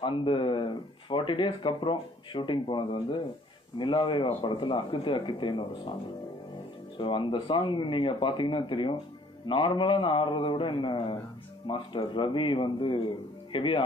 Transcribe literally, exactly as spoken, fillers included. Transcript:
அந்த ஃபார்ட்டி டேஸ்க்கு அப்புறம் ஷூட்டிங் போனது வந்து நிலாவே வா படத்தில் அக்குத்தே அக்குத்தேன்னு ஒரு சாங். ஸோ அந்த சாங் நீங்கள் பார்த்தீங்கன்னா தெரியும், நார்மலாக நான் ஆடுறதை விட என்ன மாஸ்டர் ரவி வந்து ஹெவியாக.